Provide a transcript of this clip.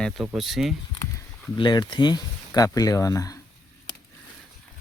તો પછી બ્લેડથી કાપી લેવાના.